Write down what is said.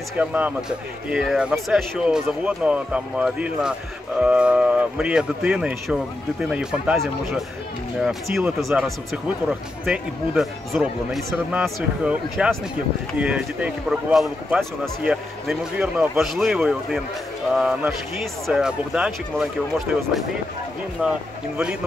Орнаменти і на все, що завгодно, там вільна мрія дитини, що дитина її фантазія може втілити зараз у цих витворах, те і буде зроблено. І серед наших учасників і дітей, які перебували в окупації, у нас є неймовірно важливий один наш гість, це Богданчик маленький, ви можете його знайти. Він на інвалідному.